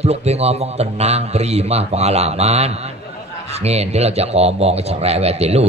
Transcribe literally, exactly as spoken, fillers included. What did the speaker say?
Pluk be ngomong tenang, berimah pengalaman. Ngendel aja ngomong cerewet lu.